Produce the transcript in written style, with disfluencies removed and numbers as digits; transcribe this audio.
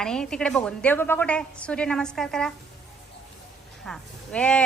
आणि तिकडे बघून देव बाबा कुठे आहे? सूर्य नमस्कार करा. हां.